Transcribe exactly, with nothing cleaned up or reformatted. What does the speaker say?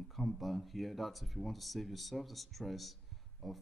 Come down here. That's if you want to save yourself the stress of.